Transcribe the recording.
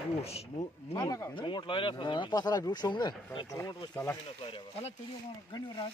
چونٛٹھ لارِ۔ پتھرا بیوٗٹھ شوٚنٛگ نا۔ چونٛٹھ وٕچھ زٔمیٖنَس لارِ۔ چلو، تیٚلہِ گٔنٛڈِو رَز۔